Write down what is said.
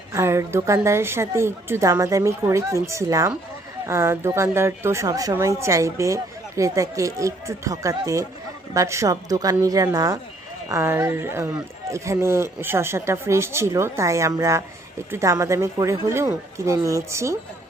আর দোকানদারের সাথে একটু দামাদামি করে কিনছিলাম। দোকানদার তো সবসময় চাইবে ক্রেতাকে একটু ঠকাতে, বাট সব দোকানিরা না। আর এখানে শসাটা ফ্রেশ ছিল, তাই আমরা একটু দামাদামি করে হলেও কিনে নিয়েছি।